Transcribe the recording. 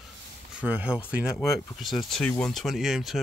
for a healthy network, because there's two 120 ohm